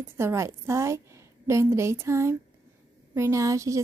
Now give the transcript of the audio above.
To the right side during the daytime. Right now, she just